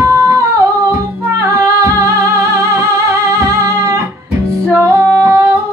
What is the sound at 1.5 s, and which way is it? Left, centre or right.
Music, right.